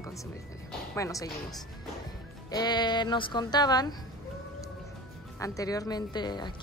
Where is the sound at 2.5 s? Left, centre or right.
Centre.